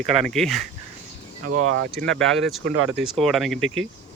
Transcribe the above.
ఎక్కడానికి. అగో ఆ చిన్న బ్యాగ్ తెచ్చుకుంటూ వాడు తీసుకోవడానికి ఇంటికి.